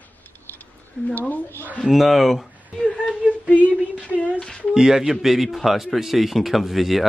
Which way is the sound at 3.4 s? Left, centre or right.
Left.